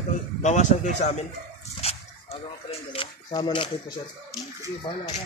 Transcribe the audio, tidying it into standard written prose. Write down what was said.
Bawasan kayo sa amin. Aga nga pala yung dalawa. Sama natin po, sir. Sige, bahala ka.